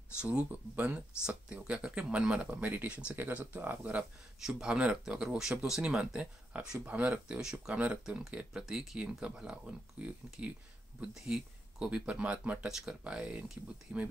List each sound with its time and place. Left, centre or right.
0.2 s speech: centre
4.5 s speech: centre
12.6 s speech: centre